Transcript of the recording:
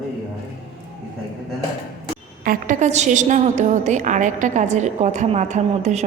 একটা কাজ শেষ না হতে হতে আর একটা কাজের কথা মাথার মধ্যে।